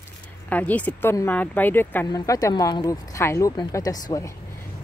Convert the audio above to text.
20 ต้นมาไว้ด้วยกัน มันก็จะมองดูถ่ายรูปมันก็จะสวย